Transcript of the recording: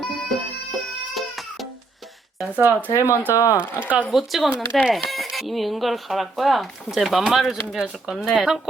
그래서 제일 먼저 아까 못 찍었는데 이미 응가를 갈았고요. 이제 맘마를 준비해 줄 건데.